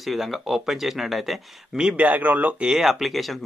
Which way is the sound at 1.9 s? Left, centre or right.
Right.